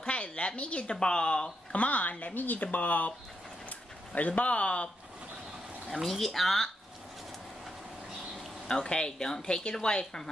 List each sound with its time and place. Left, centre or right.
0.0 s a woman's voice: left
1.8 s speech: left
5.9 s speech: centre
8.6 s speech: left